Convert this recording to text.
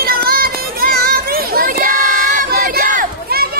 Good job, good job.